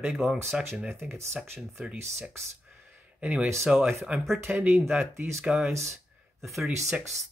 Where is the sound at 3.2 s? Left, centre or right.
Centre.